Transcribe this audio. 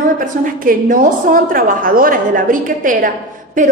De personas que no son trabajadores de la briquetera, pero